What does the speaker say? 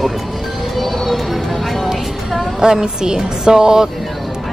Let me see. Salt.